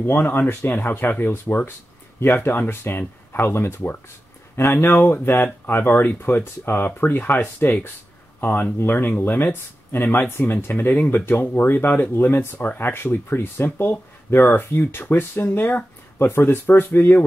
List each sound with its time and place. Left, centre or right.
0.0 s speech: left